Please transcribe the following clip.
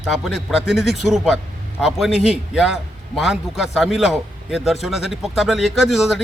तर आपण एक प्रातिनिधिक स्वरूपात आपणही या महान दुःखात सामील आहोत हे दर्शवण्यासाठी फक्त आपल्याला एका दिवसासाठी.